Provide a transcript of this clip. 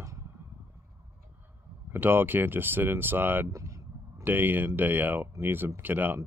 A dog can't just sit inside day in, day out. It needs to get out and